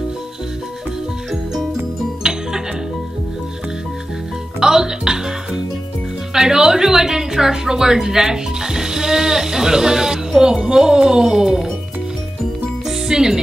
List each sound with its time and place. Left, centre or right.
1.3 s music: centre
4.6 s music: centre
6.3 s a woman's voice: centre
12.8 s music: centre